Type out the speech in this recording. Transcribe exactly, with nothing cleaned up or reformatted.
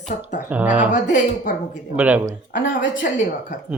સત્તર. અને આ વધે એ ઉપર મૂકી દેવાનું. બરાબર. અને હવે છેલ્લી વખત.